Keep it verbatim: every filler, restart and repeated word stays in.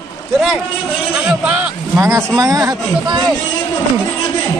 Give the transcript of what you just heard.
Dereng. Angel, Pak. Semangat, semangat.